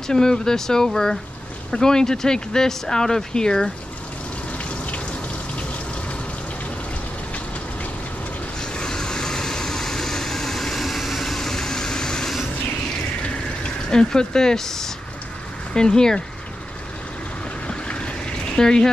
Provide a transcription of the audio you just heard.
To move this over, we're going to take this out of here. And put this in here. There you have.